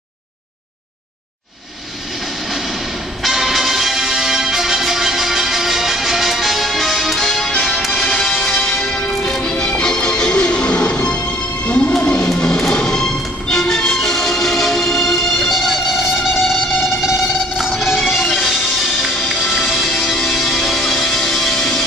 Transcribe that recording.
(no speech)